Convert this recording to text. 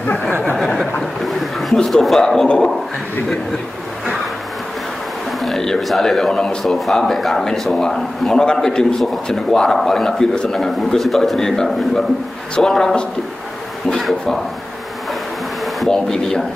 Mustafa wong apa? Ya misalnya lek ana Mustafa mbek Karmin sowan. Ngono kan PD Mustafa jenengku Arab paling Nabi lu seneng aku. Mergo sitok jenenge Karmin. Sowan ra mesti. Mustafa. Wong pilihan.